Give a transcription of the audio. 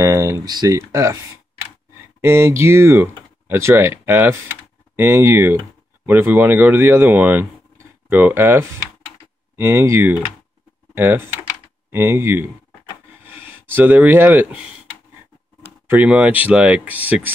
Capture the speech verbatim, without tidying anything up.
And we say F and U. That's right, F and U. What if we want to go to the other one? Go F and U, F and U. So there we have it. Pretty much like six.